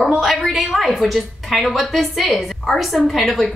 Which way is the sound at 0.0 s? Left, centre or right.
Centre.